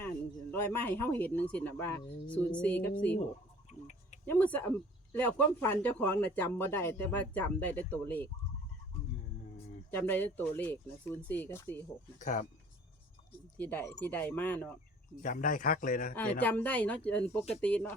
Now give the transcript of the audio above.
จังซี้ลอยมาให้เฮาเห็นจังซี่น่ะว่า 04 กับ 46 ยังมื้อเช้าแล้วความฝันเจ้าของน่ะจำบ่ได้ แต่ว่าจำได้แต่ตัวเลข จำได้แต่ตัวเลขนะ 04 กับ 46 นะ ครับ ที่ได้มาเนาะ จำได้คักเลยนะเจ๊เนาะ จำได้เนาะ อันปกติเนาะ